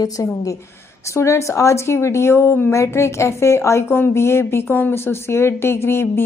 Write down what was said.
से होंगे। स्टूडेंट्स, आज की video matric, FA, ICom, BA, BCom, associate degree,